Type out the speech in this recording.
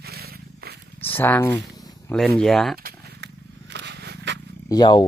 Xăng lên giá, dầu.